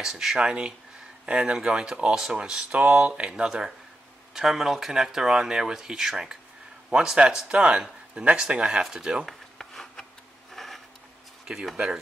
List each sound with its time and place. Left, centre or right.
0.0 s speech: centre
3.0 s speech: right
4.3 s speech: centre
9.2 s a sound: centre
11.7 s speech: centre